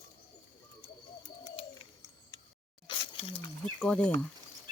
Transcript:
พี่น้องเห็ดกอแดง